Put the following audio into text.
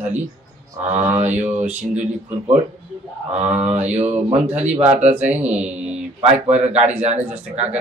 यो सिन्धुली खुरकोट, यो मन्थलीबाट चाहिँ बाइक भएर गाडी जाने जस्तै काँक्रे।